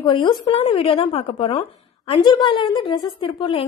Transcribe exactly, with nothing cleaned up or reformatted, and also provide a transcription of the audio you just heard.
ஒரு யூஸ்ஃபுல்லான வீடியோ தான் பார்க்க போகிறோம். அஞ்சு ரூபாயிலிருந்து ட்ரெஸ்ஸஸ் திருப்பூரில்.